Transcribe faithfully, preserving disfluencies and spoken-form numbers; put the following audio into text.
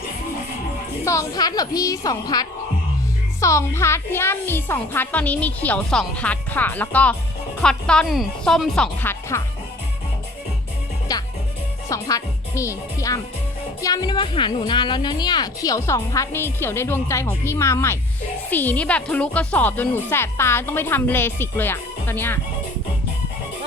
สองพัดเหรอพี่สองพัด สองพัดพี่อ้ำมีสองพัดตอนนี้มีเขียวสองพัดค่ะ แล้วก็ cotton ส้มสองพัดค่ะ จ้ะ สองพัดมีพี่อ้ำพี่อ้ำไม่ได้มาหาหนูนานแล้วนะเนี่ยเขียวสองพัดนี่เขียวในดวงใจของพี่มาใหม่ สีนี่แบบทะลุกระสอบจนหนูแสบตาต้องไปทำเลสิกเลยอะตอนเนี้ย